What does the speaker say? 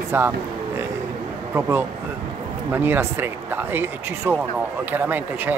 Proprio in maniera stretta, e ci sono, chiaramente c'è.